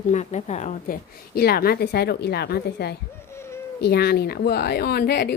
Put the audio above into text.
มักได้ผ้าอ่อนแท้ อีหล่ามาแต่ไสลูก อีหล่ามาแต่ไส อีหยังอันนี้นะ ว้าย อ่อนแท้ดิ